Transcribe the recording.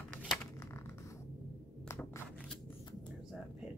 There's that picture.